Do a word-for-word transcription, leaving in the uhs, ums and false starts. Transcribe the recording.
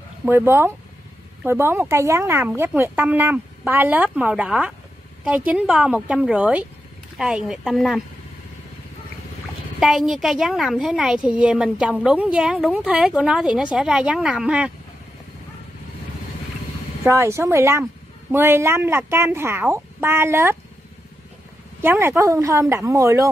mười bốn. mười bốn một cây dáng nằm ghép nguyệt tâm năm, ba lớp màu đỏ. Cây chín bo một trăm rưỡi. Đây nguyệt tâm năm. Đây như cây dáng nằm thế này thì về mình trồng đúng dáng đúng thế của nó thì nó sẽ ra dáng nằm ha. Rồi số mười lăm. mười lăm là cam thảo ba lớp. Giống này có hương thơm đậm mùi luôn.